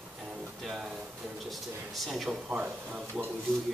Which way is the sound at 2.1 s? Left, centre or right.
Centre.